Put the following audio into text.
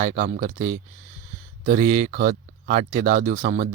काय काम करते? तर हे खत 8 ते 10 दिवसामध्ये.